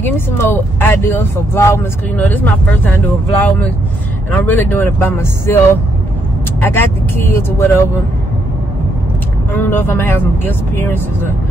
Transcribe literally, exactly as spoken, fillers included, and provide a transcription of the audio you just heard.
Give me some more ideas for Vlogmas, because you know this is my first time doing Vlogmas, and I'm really doing it by myself. I got the kids or whatever. I don't know if I'm gonna have some guest appearances or